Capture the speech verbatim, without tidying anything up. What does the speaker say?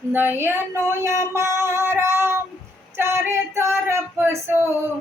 નયનો અમારા ચારે તરફ સો.